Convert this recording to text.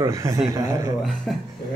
Cigarro.